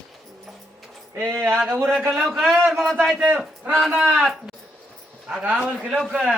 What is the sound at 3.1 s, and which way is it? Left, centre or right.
Speech, centre.